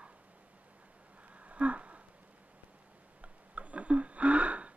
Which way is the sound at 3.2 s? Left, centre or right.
Right.